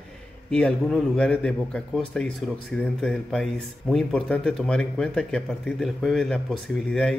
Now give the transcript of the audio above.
y algunos lugares de Boca Costa y suroccidente del país. Muy importante tomar en cuenta que a partir del jueves la posibilidad de